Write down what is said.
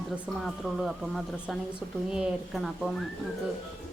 മദ്രസ മാത്രമേ ഉള്ളൂ. അപ്പം മദ്രസ ആണെങ്കിൽ സുട്ടൂനി ഏർക്കണം. അപ്പം നമുക്ക്.